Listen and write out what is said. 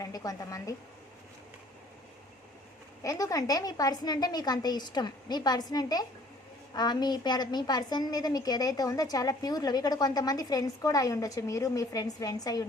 కొంతమంది. ఎందుకంటే మీ పర్సన్ అంటే మీకు అంత ఇష్టం. మీ పర్సన్ అంటే మీ పర్సన్ మీద మీకు ఏదైతే ఉందో చాలా ప్యూర్ లవ్. ఇక్కడ కొంతమంది ఫ్రెండ్స్ కూడా అయి ఉండొచ్చు, మీరు మీ ఫ్రెండ్స్ అయి.